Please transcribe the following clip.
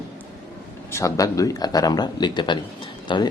7 ভাগ 2 আকার আমরা লিখতে পারি। তাহলে।